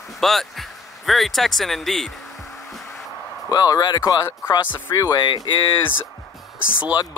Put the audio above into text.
But very Texan indeed. Well, right across the freeway is Slugb